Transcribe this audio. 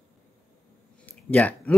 Ya.